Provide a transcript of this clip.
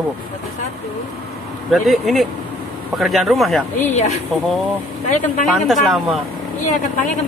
Bu? Satu-satu. Berarti ini pekerjaan rumah ya? Iya. Oh. Saya kentangnya kentang. pantas Lama. Iya, kentangnya.